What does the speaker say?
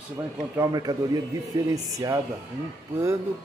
Você vai encontrar uma mercadoria diferenciada, um pano.